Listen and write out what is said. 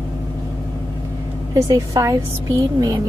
It is a 5-speed manual.